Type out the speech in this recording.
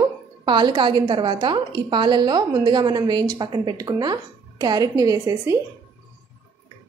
పాలు కాగిన తర్వాత ఈ పాలల్లో ముందుగా మనం వేయించి పక్కన పెట్టుకున్న క్యారెట్ని వేసేసి.